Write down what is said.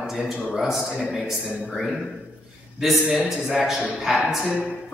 Dent or rust, and it makes them green. This vent is actually patented.